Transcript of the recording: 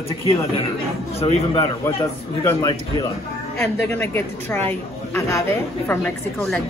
Tequila dinner, so even better. Who doesn't like tequila? And they're gonna get to try agave from Mexico, like.